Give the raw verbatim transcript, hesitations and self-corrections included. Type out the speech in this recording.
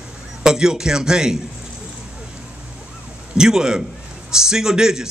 of your campaign. You were single digits.